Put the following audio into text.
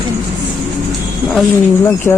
Ani langkya.